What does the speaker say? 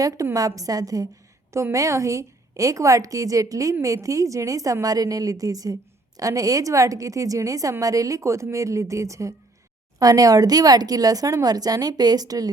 માપ સાથે. તો મેં અહીં એક વાટકી જેટલી મેથી ઝીણી સમારીને લીધી છે અને એ જ વાટકીથી ઝીણી સમારેલી કોથમીર લીધી છે અને અડધી વાટકી લસણ મરચાંની પેસ્ટ.